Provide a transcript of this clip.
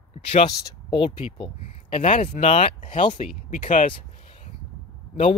Just old people. And that is not healthy because no